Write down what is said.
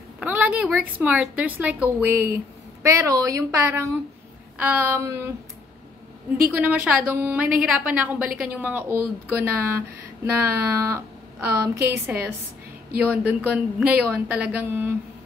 Parang lagi work smart, there's like a way. Pero, yung parang, hindi ko na masyadong, may nahirapan na akong balikan yung mga old ko na cases. Yun, dun ko ngayon talagang